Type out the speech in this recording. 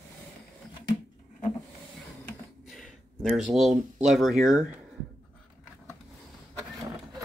There's a little lever here.